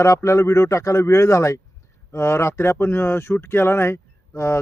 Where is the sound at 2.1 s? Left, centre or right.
Left.